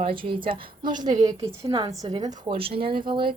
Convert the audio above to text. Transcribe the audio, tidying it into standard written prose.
Можливі якісь фінансові надходження невеликі.